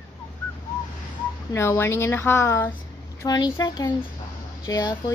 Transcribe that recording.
No running in the halls. 20 seconds. JFO.